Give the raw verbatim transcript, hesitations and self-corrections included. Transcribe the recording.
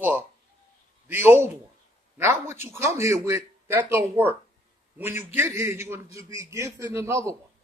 The old one. Not what you come here with, that don't work. When you get here, you're going to be given another one.